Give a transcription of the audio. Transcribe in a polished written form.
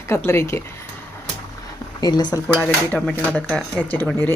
ಕತ್ಲರಿಕೆ. ಇಲ್ಲ ಸ್ವಲ್ಪ ಉಳ್ಳಾಗಡ್ಡಿ, ಟೊಮೆಟೊ ಅದಕ್ಕೆ ಹೆಚ್ಚಿಟ್ಕೊಂಡಿವ್ರಿ.